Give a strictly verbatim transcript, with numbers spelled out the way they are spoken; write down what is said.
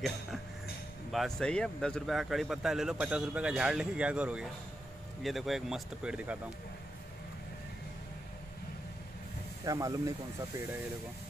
बात सही है, दस रुपये का कड़ी पत्ता ले लो, पचास रुपये का झाड़ लेके क्या करोगे। ये देखो एक मस्त पेड़ दिखाता हूँ, क्या मालूम नहीं कौन सा पेड़ है। ये देखो।